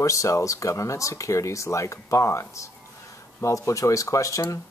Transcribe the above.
Or sells government securities like bonds. Multiple choice question.